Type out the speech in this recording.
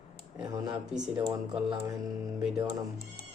এখন আর পিসিটা অন করলাম, এখন ভিডিও বানাম।